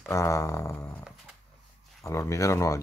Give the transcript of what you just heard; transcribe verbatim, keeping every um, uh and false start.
A, al hormiguero, no, al